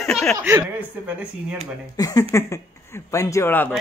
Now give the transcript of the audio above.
मैंने कहा इससे पहले सीनियर बने। पंचे उड़ा दो।